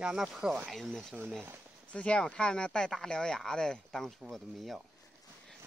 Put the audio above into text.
要那破玩意儿呢，说呢？之前我看那带大獠牙的，当初我都没要。